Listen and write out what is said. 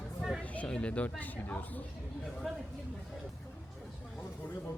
Şöyle 4 kişi gidiyoruz.